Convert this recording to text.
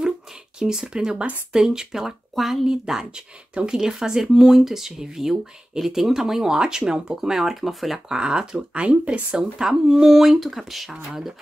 Que me surpreendeu bastante pela qualidade. Então, queria fazer muito este review. Ele tem um tamanho ótimo, é um pouco maior que uma folha 4. A impressão tá muito caprichada.